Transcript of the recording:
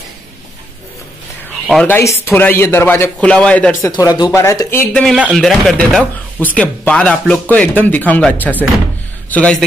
और गाइस थोड़ा ये दरवाजा खुला हुआ है, इधर से थोड़ा धूप आ रहा है, तो एकदम ही मैं अंधेरा कर देता हूँ, उसके बाद आप लोग को एकदम दिखाऊंगा अच्छा से। So guys.